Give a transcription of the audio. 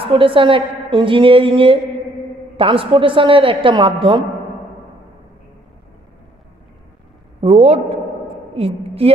ট্রান্সপোর্টেশান ইঞ্জিনিয়ারিংয়ে ট্রান্সপোর্টেশানের একটা মাধ্যম। রোড কি?